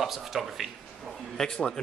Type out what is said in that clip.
Types of photography. Excellent.